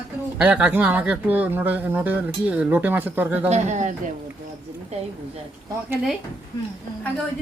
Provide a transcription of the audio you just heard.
আচ্ছা কাকিমা, আমাকে একটু নোটে নোটে কি লোটে মাছের তরকারি দাও। হ্যাঁ, দেবো, দেওয়ার জন্য তাই বোঝা। তোমাকে দেই। আগে ওই।